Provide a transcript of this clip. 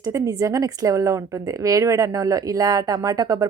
అయితే నిజంగా నెక్స్ట్ లెవెల్లో ఉంటుంది. వేడి వేడి అన్నంలో ఇలా టమాటా కొబ్బరి.